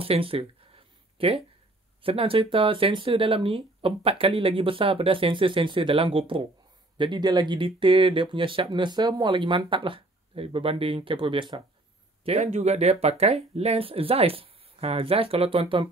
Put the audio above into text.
Sensor. Okay. Senang cerita, sensor dalam ni 4 kali lagi besar pada sensor-sensor dalam GoPro. Jadi dia lagi detail, dia punya sharpness semua lagi mantap lah berbanding kamera biasa. Okay. Dan juga dia pakai lens Zeiss. Ha, Zeiss kalau tuan-tuan